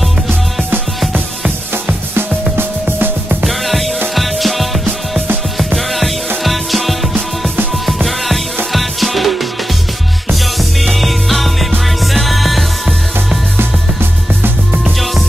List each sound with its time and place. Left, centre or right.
2.1 s music: right
3.4 s music: centre
5.8 s music: centre
10.6 s music: centre